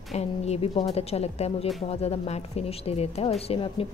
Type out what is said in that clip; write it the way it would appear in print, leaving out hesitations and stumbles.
And ये भी बहुत अच्छा लगता है मुझे, बहुत ज़्यादा मैट फिनिश दे देता है। और इससे मैं अपने